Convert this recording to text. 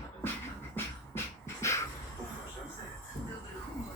Uważam Z.